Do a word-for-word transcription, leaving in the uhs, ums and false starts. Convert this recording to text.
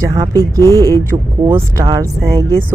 जहाँ पे ये जो को स्टार्स हैं ये।